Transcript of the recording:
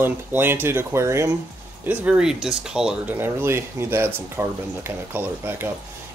Planted aquarium. It is very discolored, and I really need to add some carbon to kind of color it back up.